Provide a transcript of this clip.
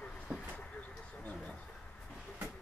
Voilà.